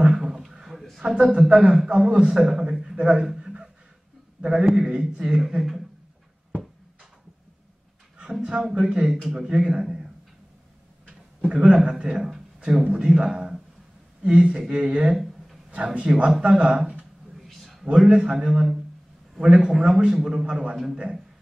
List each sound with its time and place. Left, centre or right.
0.1 s a sound: centre
1.0 s a man's voice: centre
5.4 s a man's voice: centre
8.2 s speech: right
9.1 s a man's voice: centre
11.1 s a sound: right
11.7 s a man's voice: centre
14.2 s speech: right
17.5 s a sound: centre
18.0 s a man's voice: centre